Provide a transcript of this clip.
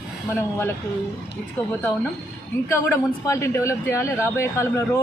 మనం వాళ్ళకు ఇచ్చుకోబోతా ఉన్నాం. ఇంకా కూడా మున్సిపాలిటీని డెవలప్ చేయాలి. రాబోయే కాలంలో.